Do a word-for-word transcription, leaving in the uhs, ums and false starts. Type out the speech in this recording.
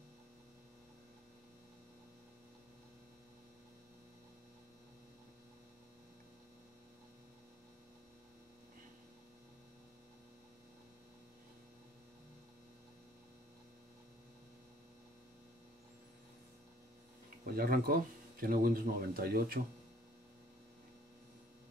Pues ya arrancó, tiene Windows noventa y ocho.